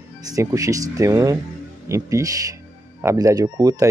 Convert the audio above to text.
5x31, Impish, habilidade oculta.